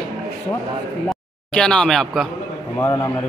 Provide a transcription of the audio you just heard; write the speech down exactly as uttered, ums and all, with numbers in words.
क्या नाम है आपका? हमारा नाम नरेश।